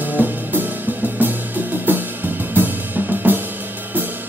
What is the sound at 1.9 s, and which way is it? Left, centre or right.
Cymbal, right.